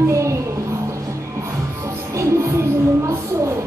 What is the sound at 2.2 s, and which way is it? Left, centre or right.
Music, right.